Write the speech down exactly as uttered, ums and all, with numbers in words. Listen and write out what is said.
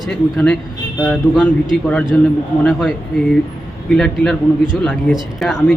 ওইখানে আহ, দোকান ভিটি করার জন্য মনে হয় এই পিলার টিলার কোনো কিছু লাগিয়েছে। আমি।